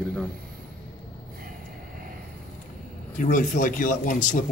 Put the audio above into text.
Get it done. Do you really feel like you let one slip